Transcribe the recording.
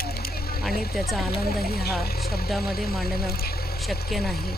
आणि त्याचा आनंदही हा शब्दामध्ये मांडणं शक्य नाही.